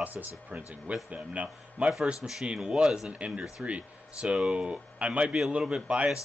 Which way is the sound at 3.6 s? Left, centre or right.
Right.